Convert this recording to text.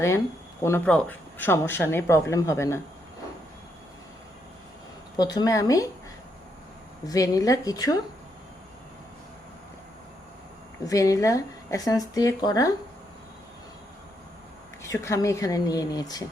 কোনো সমস্যা নেই, প্রবলেম হবে না। প্রথমে আমি কিছু ভ্যানিলা এসেন্স দিয়ে করা কিছু খামি এখানে নিয়ে নিয়েছি।